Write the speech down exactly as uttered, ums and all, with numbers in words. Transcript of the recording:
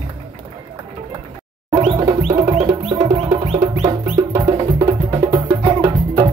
(no speech)